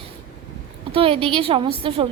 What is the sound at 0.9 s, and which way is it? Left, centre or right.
A woman's voice, centre.